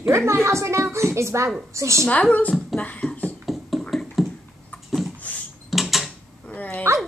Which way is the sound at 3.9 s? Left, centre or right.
Centre.